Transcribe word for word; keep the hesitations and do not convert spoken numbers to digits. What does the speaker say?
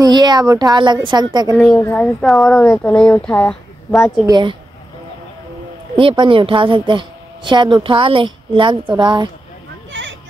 ये अब उठा लग सकता कि नहीं उठा सकता, औरों ने तो नहीं उठाया, बच गया। ये पन्नी उठा सकते हैं, शायद उठा ले, लग तो रहा है।